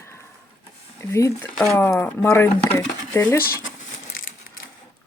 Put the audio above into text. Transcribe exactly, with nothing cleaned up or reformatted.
Від а, Маринки Теліш.